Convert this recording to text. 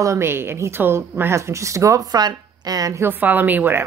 me. And he told my husband just to go up front and he'll follow me, whatever.